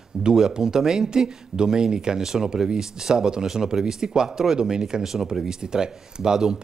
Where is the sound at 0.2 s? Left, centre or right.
Centre.